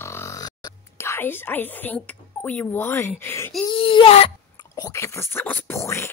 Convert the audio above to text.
Guys, I think we won. Yeah! Okay, this was boring.